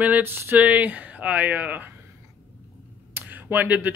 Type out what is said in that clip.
Minutes today, I went and did the